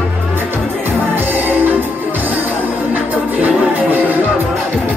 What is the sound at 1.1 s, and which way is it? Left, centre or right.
Music, right.